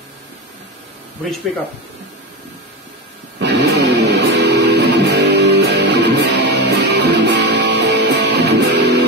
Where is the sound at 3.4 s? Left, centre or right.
Right.